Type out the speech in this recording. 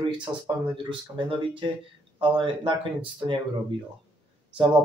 Chcel spomenúť Rusko menovite, ale nakoniec to neurobil. Zavolal.